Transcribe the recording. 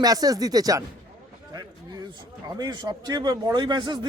Message দিতে চান? আমি সবচেয়ে বড়ই মেসেজ।